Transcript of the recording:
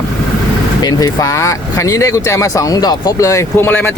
เป็นไฟฟ้า คันนี้ได้กุญแจมา 2 ดอกครบเลย พวงมาลัยมัล